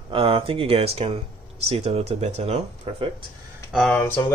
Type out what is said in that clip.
I think you guys can see it a little better now. Perfect. So I'm